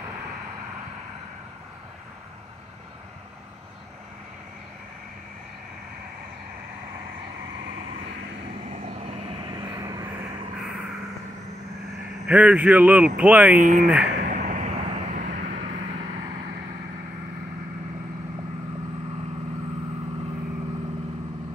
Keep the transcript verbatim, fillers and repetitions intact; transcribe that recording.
Here's your little plane.